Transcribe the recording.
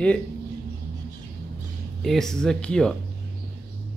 E esses aqui, ó.